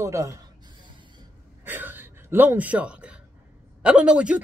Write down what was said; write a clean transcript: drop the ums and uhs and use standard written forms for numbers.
The loan shark. I don't know what you